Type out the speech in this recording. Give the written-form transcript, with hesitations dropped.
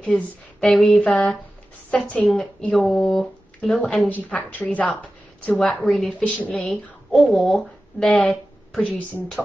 Because they're either setting your little energy factories up to work really efficiently, or they're producing